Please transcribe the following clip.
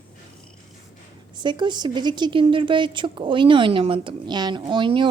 Zekoş'u bir iki gündür böyle çok oyun oynamadım. Yani oynuyorum.